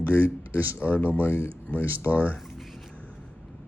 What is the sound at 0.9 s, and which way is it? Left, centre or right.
Speech, left.